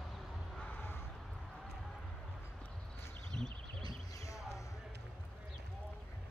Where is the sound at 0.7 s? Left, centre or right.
Left.